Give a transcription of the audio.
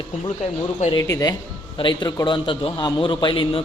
ಕುಂಬಳಕಾಯಿ 3 ರೂಪಾಯಿ ರೇಟ್ ಇದೆ ರೈತರು ಕೊಡುವಂಥದ್ದು. ಆ 3 ರೂಪಾಯಿಲಿ ಇನ್ನೂ.